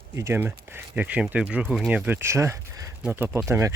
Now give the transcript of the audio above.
Idziemy. Jak się im tych brzuchów nie wytrze, no to potem jak